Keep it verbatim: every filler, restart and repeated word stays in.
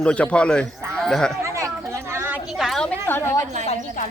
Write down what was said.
โดยเฉพาะเลยนะฮะ กินก่อนเออไม่สอนกินก่อนกินก่อน。